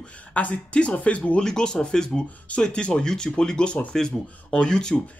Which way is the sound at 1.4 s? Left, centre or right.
Centre.